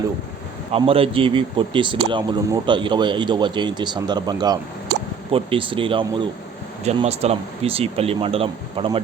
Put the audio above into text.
అమరజీవి పొట్టి శ్రీరాములు 125వ జయంతి సందర్భంగా పొట్టి శ్రీరాములు జన్మస్థలం పీసీపల్లి మండలం పడమటి.